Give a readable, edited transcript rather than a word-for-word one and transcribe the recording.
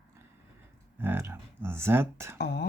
R, Z. O.